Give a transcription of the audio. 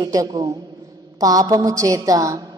చేయుటకు పాపము చేత.